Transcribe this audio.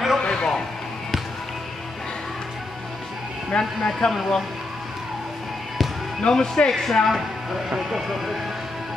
Great ball. Man coming, Will. No mistakes now.